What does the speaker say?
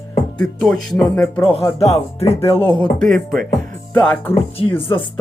Ти точно не прогадав 3D логотипи та круті заставки.